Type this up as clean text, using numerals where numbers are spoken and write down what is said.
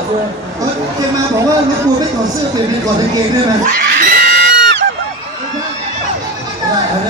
เจมาบอกว่ารบกวนไม่ถอดเสื้อเปลี่ยนเป็นถอดกางเกงได้ไหม